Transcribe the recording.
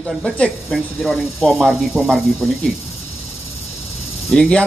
Becik ring sajeroning pamargi-pamargi puniki. Inggihan.